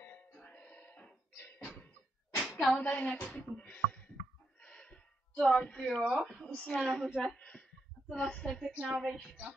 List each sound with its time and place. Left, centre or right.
0.0 s music: left
1.4 s a sound: left
2.4 s a sound: centre
2.8 s a woman's voice: centre
4.6 s gasp: centre
6.0 s a woman's voice: centre
6.4 s a woman's voice: centre
7.2 s a sound: centre
8.1 s a woman's voice: centre
8.7 s a woman's voice: centre